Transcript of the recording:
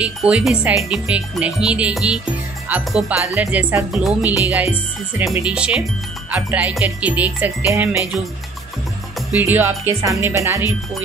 कोई भी side effect नहीं देगी, आपको पार्लर जैसा ग्लो मिलेगा इस रेमेडी से। आप ट्राई करके देख सकते हैं। मैं जो वीडियो आपके सामने बना रही हूँ कोई।